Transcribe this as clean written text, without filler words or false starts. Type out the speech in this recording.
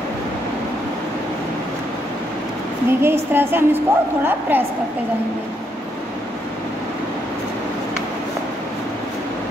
देखिए इस तरह से हम इसको थोड़ा प्रेस करते जाएंगे।